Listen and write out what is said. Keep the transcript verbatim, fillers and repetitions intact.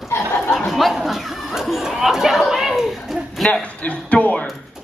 What? Get away! Next is door.